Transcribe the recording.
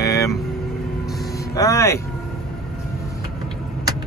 Aye.